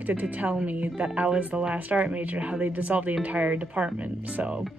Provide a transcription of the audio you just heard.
To tell me that I was the last art major, how they dissolved the entire department, so.